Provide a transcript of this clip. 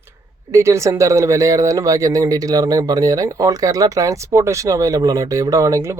Details എന്തായിരുന്നാലും വിലയായിരുന്നാലും ബാക്കി എന്തെങ്കിലും ഡീറ്റെയിൽ ആയിരുന്നെങ്കിൽ പറഞ്ഞു തരാം. All Kerala transportation available ആണ് കേട്ടോ. എവിടെ വേണമെങ്കിലും.